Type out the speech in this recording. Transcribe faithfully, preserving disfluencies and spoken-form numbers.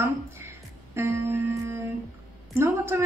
No natomiast